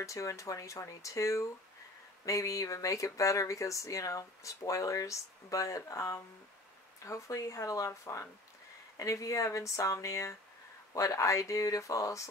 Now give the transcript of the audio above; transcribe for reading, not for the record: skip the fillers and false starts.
To in 2022. Maybe even make it better because, you know, spoilers. But hopefully you had a lot of fun. And if you have insomnia, what I do to fall asleep.